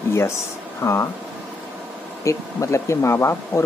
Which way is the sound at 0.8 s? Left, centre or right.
Left.